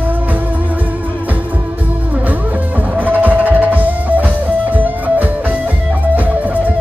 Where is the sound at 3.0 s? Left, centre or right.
Right.